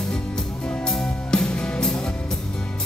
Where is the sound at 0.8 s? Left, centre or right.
Centre.